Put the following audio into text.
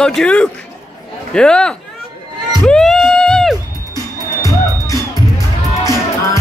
Go Duke! Yeah! Woo!